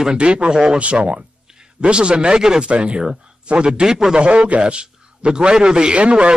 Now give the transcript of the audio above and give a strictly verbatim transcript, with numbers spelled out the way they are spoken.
Even deeper hole, and so on. This is a negative thing here, for the deeper the hole gets, the greater the inroad.